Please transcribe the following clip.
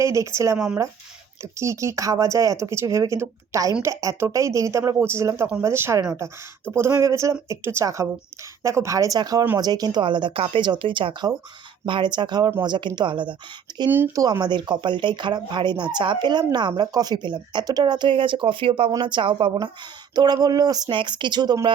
এই দেখছিলাম আমরা, তো কী কী খাওয়া যায় এত কিছু ভেবে, কিন্তু টাইমটা এতটাই দেরিতে আমরা পৌঁছেছিলাম, তখন বাজে 9:30। তো প্রথমে ভেবেছিলাম একটু চা খাবো। দেখো, ভাঁড়ে চা খাওয়ার মজাই কিন্তু আলাদা, কাপে যতই চা খাও ভাঁড়ে চা খাওয়ার মজা কিন্তু আলাদা। কিন্তু আমাদের কপালটাই খারাপ, ভাঁড়ে না চা পেলাম না আমরা কফি পেলাম। এতটা রাত হয়ে গেছে, কফিও পাবো না, চাও পাবো না। তো ওরা বললো স্ন্যাক্স কিছু তোমরা।